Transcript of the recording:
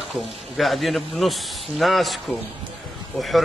وقاعدين بنص ناسكم. وحر.